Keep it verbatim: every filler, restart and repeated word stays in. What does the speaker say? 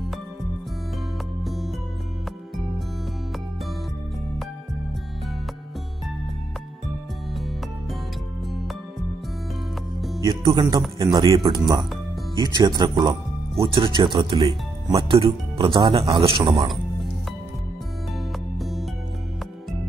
എട്ടുകണ്ടം എന്നറിയപ്പെടുന്ന ഈ ക്ഷേത്രക്കുളം ഓച്ചിറ ക്ഷേത്രത്തിലെ മറ്റൊരു പ്രധാന ആകർഷണമാണ്.